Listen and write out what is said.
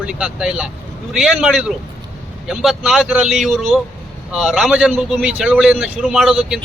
ಆಗ್ತಾ ಇಲ್ಲ. ಇವ್ರು ಏನು ಮಾಡಿದ್ರು? 84ರಲ್ಲಿ ಇವರು ರಾಮಜನ್ಮಭೂಮಿ ಚಳವಳಿಯನ್ನು ಶುರು ಮಾಡೋದಕ್ಕಿಂತ.